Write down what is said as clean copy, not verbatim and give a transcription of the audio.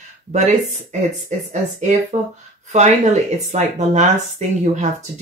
But it's as if finally it's like the last thing you have to